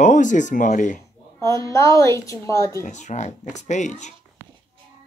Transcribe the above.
Nose is muddy. Her nose is muddy. That's right. Next page.